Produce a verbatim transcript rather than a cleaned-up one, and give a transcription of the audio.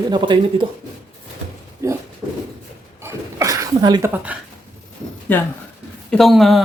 Napakainit dito. Yan. Mataling tapat. Yan. Itong ah,